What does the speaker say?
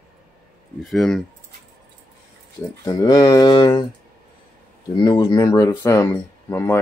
You feel me? Dun, dun, dun, dun. The newest member of the family, my